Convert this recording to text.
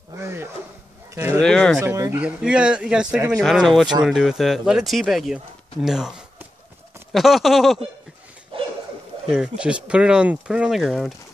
Alright. There they are. Somewhere? You gotta stick them in your mouth. I don't know what you want to do with that. Let it teabag you. No. Oh. Here, just put it on the ground.